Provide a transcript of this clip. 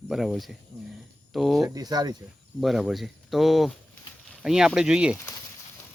બરાબર છે. તો શેરડી સારી છે. બરાબર છે. તો અહીંયા આપણે જોઈએ.